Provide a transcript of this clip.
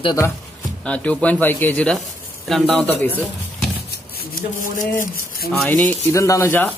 എത്ര? 2.5 kgയുടെ രണ്ടാമത്തെ പീസ്. ഇനി ഇതെന്താന്ന് വെച്ചാ